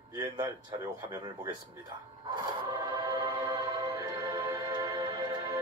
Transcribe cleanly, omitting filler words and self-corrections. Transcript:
옛날 자료 화면을 보겠습니다.